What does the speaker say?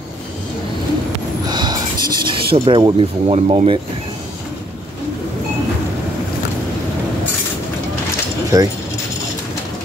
So bear with me for one moment. Okay.